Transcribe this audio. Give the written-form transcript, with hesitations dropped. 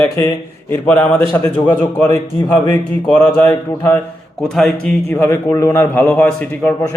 দেখে, এরপরে আমাদের সাথে যোগাযোগ করে কিভাবে কি করা যায়, কোথায় কোথায় কি কিভাবে করলে ওনার ভালো হয়, সিটি কর্পোরেশন।